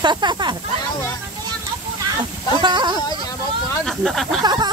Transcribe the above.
Ở nhà một mình.